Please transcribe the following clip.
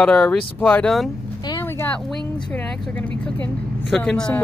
Got our resupply done. And we got wings for tonight, 'cause we're going to be cooking some